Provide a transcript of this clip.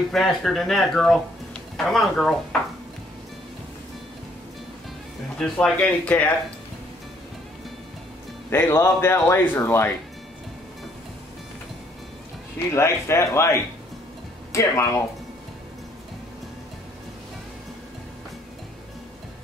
Faster than that, girl. Come on, girl. And just like any cat, they love that laser light. She likes that light. Get Mama.